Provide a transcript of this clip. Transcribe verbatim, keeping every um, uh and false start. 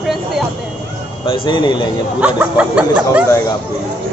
Reference से आते हैं। पैसे ही नहीं लेंगे, पूरा discount, full discount आएगा आपके लिए।